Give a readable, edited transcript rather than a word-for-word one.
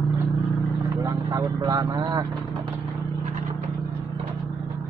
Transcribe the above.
Ulang tahun belanak.